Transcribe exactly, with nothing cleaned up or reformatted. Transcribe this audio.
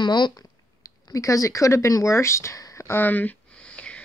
Because it could have been worse. Um,